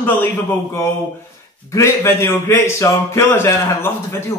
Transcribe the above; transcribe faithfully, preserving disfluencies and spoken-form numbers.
Unbelievable goal. Great video, great song, cool as anything. I love the video.